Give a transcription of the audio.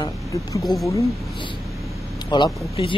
de plus gros volume. Voilà, pour plaisir.